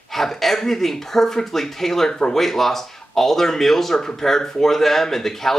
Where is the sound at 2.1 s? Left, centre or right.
Centre.